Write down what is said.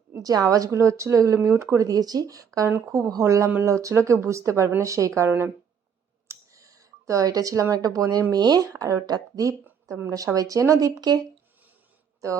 যে আওয়াজগুলো হচ্ছিলো এগুলো মিউট করে দিয়েছি, কারণ খুব হল্লামল্লা হচ্ছিলো, কেউ বুঝতে পারবে না সেই কারণে। তো এটা ছিল আমার একটা বোনের মেয়ে, আর ওটা দীপ, তোমরা সবাই চেনো দীপকে। তো।